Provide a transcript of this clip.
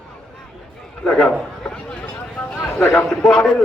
นะครับ บ่ได้